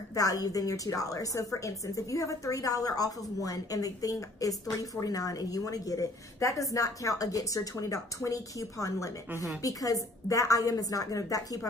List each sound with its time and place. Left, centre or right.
0.1 s a woman's voice: left